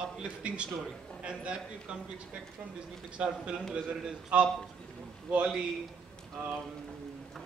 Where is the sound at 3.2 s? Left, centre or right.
Right.